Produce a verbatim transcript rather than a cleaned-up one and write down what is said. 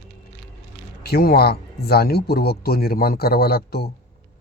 किंवा जाणीवपूर्वक तो निर्माण करावा लागतो.